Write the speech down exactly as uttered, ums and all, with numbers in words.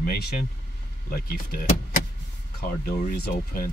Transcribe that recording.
Information, like if the car door is open.